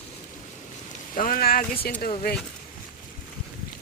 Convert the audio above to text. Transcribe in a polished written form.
Ito mo naagis yung tubig.